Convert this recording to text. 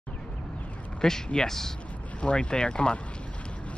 Fish? Yes. Right there. Come on.